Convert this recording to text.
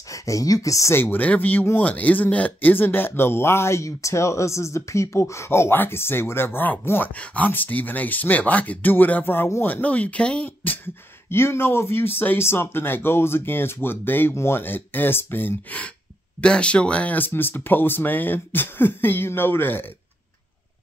And you can say whatever you want. Isn't that the lie you tell us as the people? Oh, I can say whatever I want. I'm Stephen A. Smith. I can do whatever I want. No, you can't. You know, if you say something that goes against what they want at ESPN, that's your ass, Mr. Postman. You know that.